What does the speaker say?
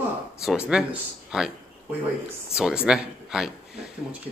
そうですね。はい。お祝いです。そうですね。はい。手持ち。